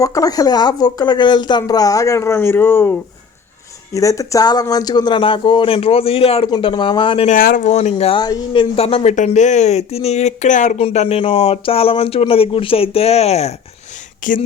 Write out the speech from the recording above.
బొక్కలకి ఆ బొక్కలకి వెళ్తాను రా, ఆగండి రా మీరు. ఇదైతే చాలా మంచిగా ఉందిరా నాకు. నేను రోజు ఈడే ఆడుకుంటాను మామ, నేను ఏడపోను. ఇంకా నేను దండం పెట్టండి, తిని ఇక్కడే ఆడుకుంటాను నేను. చాలా మంచిగా ఉన్నది గుడిసె అయితే. కింద.